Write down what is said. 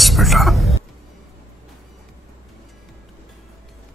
बेटा।